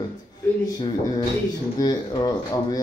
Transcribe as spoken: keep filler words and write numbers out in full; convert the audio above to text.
Öyle Şimdi, e, şimdi o ameliyat.